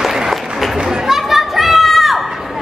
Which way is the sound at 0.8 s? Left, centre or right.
Centre.